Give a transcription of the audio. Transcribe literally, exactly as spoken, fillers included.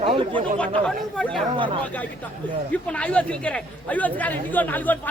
பொண்ணு போட்டான். பொறம்போக்கு ஆக்கிட்டான். இப்ப நான் ஐவாசி இருக்கிறேன். ஐவாசிக்காரன் இன்னைக்கோ நாளைக்கோ.